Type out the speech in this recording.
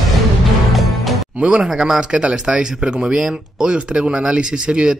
Muy buenas nakamas, ¿qué tal estáis? Espero que muy bien. Hoy os traigo un análisis serio de